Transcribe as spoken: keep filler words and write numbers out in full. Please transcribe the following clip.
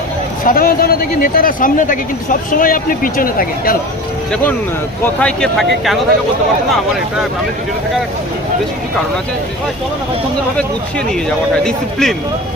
সাধারণত আমরা দেখি নেতারা সামনে থাকে, কিন্তু সবসময় আপনি পিছনে থাকেন কেন? দেখুন, কোথায় কে থাকে, কেন থাকে বলতে পারবো না। আমার এটা আমি পিছনে থাকার বেশ কিছু কারণ আছে। সুন্দরভাবে গুছিয়ে নিয়ে যাওয়াটা, ডিসিপ্লিন।